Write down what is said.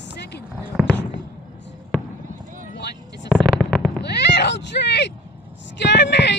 Second little tree. What is a second little tree? Scare me!